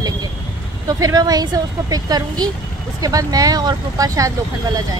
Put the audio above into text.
लेंगे। तो फिर मैं वहीं से उसको पिक करूँगी। उसके बाद मैं और कृपा शायद लोखंडवाला जाएंगे।